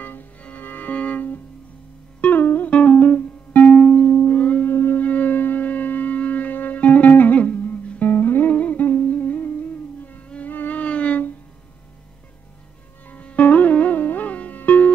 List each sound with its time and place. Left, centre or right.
0.0 s music: left
0.4 s music: left
0.7 s music: left
2.6 s music: left
4.6 s a sound: left
4.9 s a sound: left
6.8 s music: left
7.1 s music: left
7.3 s music: left
7.6 s music: left
8.5 s music: left
10.2 s music: left
13.1 s music: left